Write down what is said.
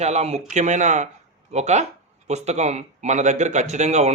చాలా ముఖ్యమైన ఒక పుస్తకం మన దగ్గర ఖచ్చితంగా.